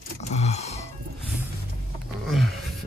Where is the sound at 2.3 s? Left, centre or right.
Centre.